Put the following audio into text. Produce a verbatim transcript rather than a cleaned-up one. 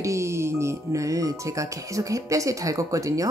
그린을 제가 계속 햇볕에 달궜거든요.